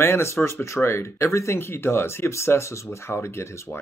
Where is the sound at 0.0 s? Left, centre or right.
Left.